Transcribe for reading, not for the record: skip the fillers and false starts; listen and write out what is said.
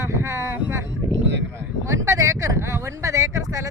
9 acre. 9 acre സ്ഥലം.